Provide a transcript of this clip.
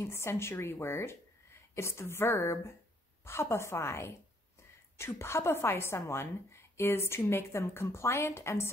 Century word. It's the verb puppify. To puppify someone is to make them compliant and